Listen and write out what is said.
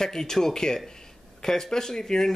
Techy toolkit. Okay, especially if you're into